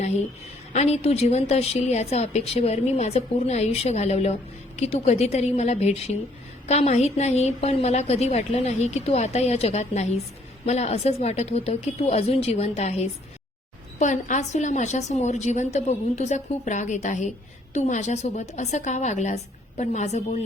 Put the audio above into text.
नाही आणि तू जिवंत असशील याचा अपेक्षेवर मी माझं पूर्ण आयुष्य घालवलं की तू कधीतरी मला भेटशील. का माहीत नाही, पण मला कधी वाटलं नाही की तू आता या जगात नाहीस. मला असंच वाटत होतं की तू अजून जिवंत आहेस. पण आज तुला माझ्यासमोर जिवंत बघून तुझा खूप राग येत आहे. तू माझ्यासोबत असं का वागलास? पण माझं बोलणं.